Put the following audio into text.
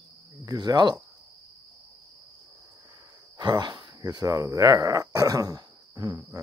Gazella. Well, gets out of there.